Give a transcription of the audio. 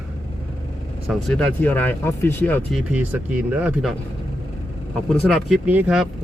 สั่งซื้อได้ที่ราย Official TP Skin เด้อพี่น้อง ขอบคุณสำหรับคลิปนี้ครับ